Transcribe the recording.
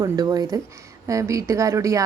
കൊണ്ടുപോയത്. വീട്ടുകാരോട്.